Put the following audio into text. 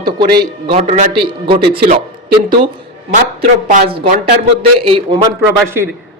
করেই ঘটনাটি ঘটেছিল। কিন্তু মাত্র 5 ঘন্টার মধ্যে এই ওমান প্রবাসীর